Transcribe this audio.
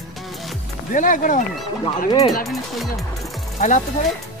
দে না একবার আমাকে। তাহলে আপনি।